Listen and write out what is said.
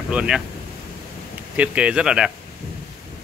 Luôn nhé. Thiết kế rất là đẹp.